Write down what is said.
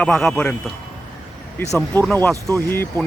भागापर्यंत ही संपूर्ण वास्तू ही पुणे.